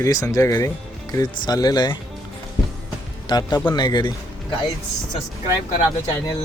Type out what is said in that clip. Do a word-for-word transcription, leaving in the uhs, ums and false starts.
Chris Sanjay घरी. Chris चाललेला आहे, टाटा पण नाही घरी. गाईज, सबस्क्राईब करा आपल्या चॅनल.